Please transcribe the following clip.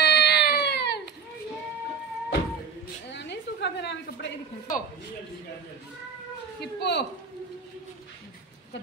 नहीं सूखा फिर ऐवें कपड़े दिक्खो। हिप्पो।